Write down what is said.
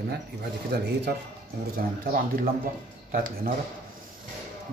تمام. يبقى دي كده ال heater اموره تمام. طبعا دي اللمبة بتاعت الاناره.